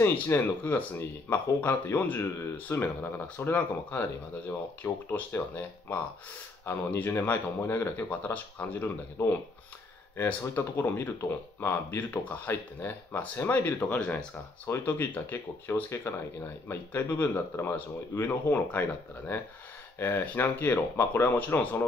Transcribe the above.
2001年の9月に、まあ、放火になって40数名の方が、それなんかもかなり私の記憶としてはね、まあ、20年前と思えないぐらい結構新しく感じるんだけど、そういったところを見ると、まあ、ビルとか入ってね、まあ、狭いビルとかあるじゃないですか。そういう時って結構気をつけかないといけない。まあ、1階部分だったらまだしも、上の方の階だったらね、避難経路、まあ、これはもちろんその